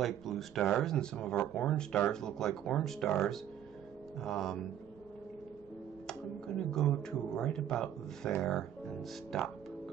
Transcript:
Like blue stars, and some of our orange stars look like orange stars. I'm going to go to right about there and stop.